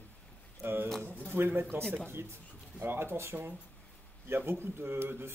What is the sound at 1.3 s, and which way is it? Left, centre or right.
A man's voice, right.